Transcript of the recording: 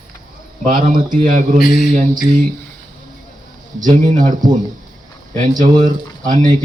बारामती ॲग्रोनी यांची जमीन हडपून यांच्यावर अन्याय.